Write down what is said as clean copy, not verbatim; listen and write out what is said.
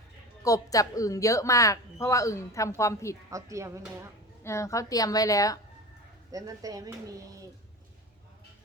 กบจับอึ่งเยอะมาก เพราะว่าอึ่งทำความผิด เขาเตรียมไว้แล้ว เออเขาเตรียมไว้แล้ว แต่นาแต่ไม่มี